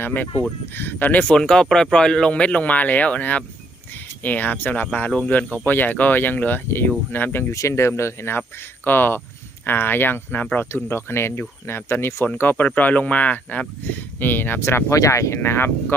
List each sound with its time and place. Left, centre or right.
0.0 s speech: left
1.4 s speech: centre; by 7.5 s left
7.5 s speech: left
14.9 s speech: left
15.4 s speech: left